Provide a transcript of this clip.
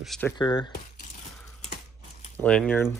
Sticker, lanyard.